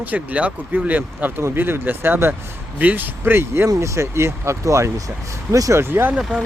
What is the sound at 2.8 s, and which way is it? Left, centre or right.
Speech, right.